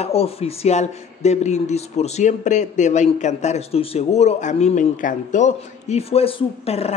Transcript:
Oficial de Brindis por Siempre. Te va a encantar, estoy seguro. A mí me encantó y fue súper.